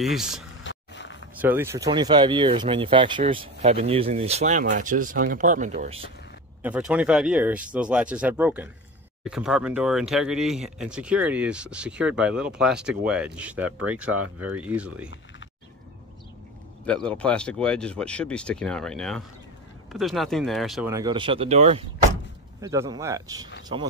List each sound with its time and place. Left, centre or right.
0.0 s speech: centre
0.7 s a sound: left
1.4 s speech: centre; by 6.0 s right
6.6 s speech: centre
16.8 s speech: centre
20.9 s speech: centre
22.6 s speech: centre